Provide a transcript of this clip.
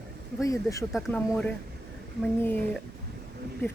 Виїдеш отак на море. Мені пів.